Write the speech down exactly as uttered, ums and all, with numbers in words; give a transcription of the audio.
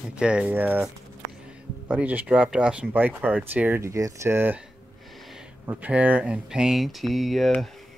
Okay, uh, buddy just dropped off some bike parts here to get uh, repair and paint. He uh,